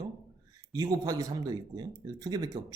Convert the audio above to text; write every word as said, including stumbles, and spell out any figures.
이 곱하기 삼도 있고요. 두 개밖에 없죠.